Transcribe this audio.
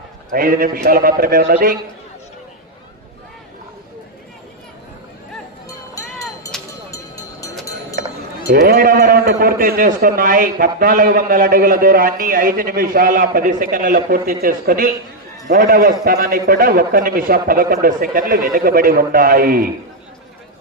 5 నిమిషాలు మాత్రమే ఉన్నది. ఏడవ రౌండ్ పూర్తి చేసుకున్నాయి. 1400 అడుగుల దూరాన్ని 5 నిమిషాల 10 సెకండ్లలో పూర్తి చేసుకుని మూడవ స్థానాన్ని కూడా 1 నిమిషం 11 సెకండ్లు వెనుకబడి ఉన్నాయి.